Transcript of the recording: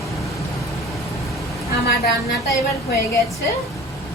আমার রান্নাটা এবার হয়ে গেছে।